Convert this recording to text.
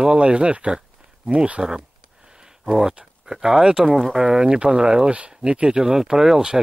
Назвала их, знаешь как? Мусором. Вот. А этому не понравилось. Никитин, он провел.